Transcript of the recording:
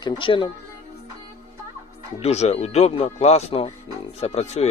Таким чином. Дуже удобно, класно, все працює.